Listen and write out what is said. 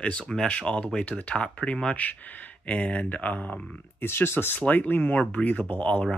It's mesh all the way to the top pretty much. And it's just a slightly more breathable all around.